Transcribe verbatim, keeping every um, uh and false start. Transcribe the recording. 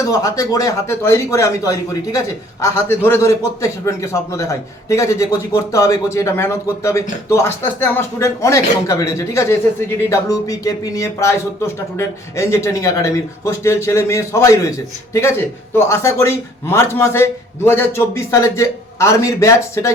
হাতে গড়ে, হাতে তৈরি করে আমি তৈরি করি, ঠিক আছে? আর হাতে ধরে ধরে প্রত্যেক স্টুডেন্টকে স্বপ্ন দেখাই, ঠিক আছে, যে কোচি করতে হবে, কোচি এটা মেহনত করতে হবে। তো আস্তে আস্তে আমার স্টুডেন্ট অনেক সংখ্যা বেড়েছে, ঠিক আছে? SSC GD, WP, KP নিয়ে প্রায় সত্তরটা student NJ training একাডেমির হোস্টেল, ছেলে মেয়ে সবাই রয়েছে, ঠিক আছে? তো আশা করি মার্চ মাসে দু হাজার চব্বিশ সালের যে আর্মির ব্যাচ সেটাই।